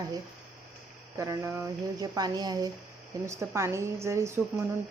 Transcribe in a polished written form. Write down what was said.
आहे, कारण हे जे पाणी आहे हे नुसतं पाणी जरी सूप म्हणून.